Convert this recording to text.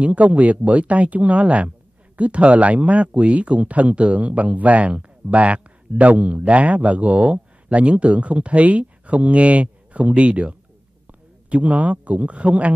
Những công việc bởi tay chúng nó làm, cứ thờ lại ma quỷ cùng thần tượng bằng vàng, bạc, đồng, đá và gỗ, là những tượng không thấy, không nghe, không đi được. Chúng nó cũng không ăn.